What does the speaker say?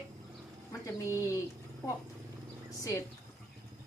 มันจะมีพวก เศษ